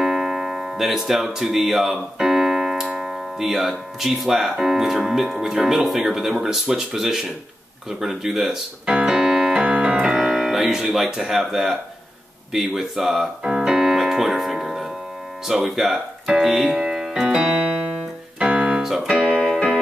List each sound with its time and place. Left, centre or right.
0.0 s music: centre
3.0 s speech: centre
8.9 s keyboard: centre
10.1 s music: centre
10.6 s speech: centre
13.4 s piano: centre
15.4 s speech: centre
18.4 s piano: right
19.4 s music: centre